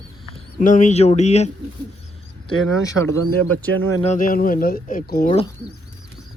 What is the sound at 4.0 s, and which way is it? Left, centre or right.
Speech, left.